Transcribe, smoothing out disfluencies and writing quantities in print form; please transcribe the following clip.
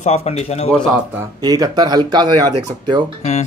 साफ कंडीशन है, बहुत साफ था। एक अत्तर हल्का सा यहाँ देख सकते हो।